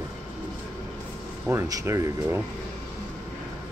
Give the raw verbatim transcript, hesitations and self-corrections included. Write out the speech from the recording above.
Orange, there you go.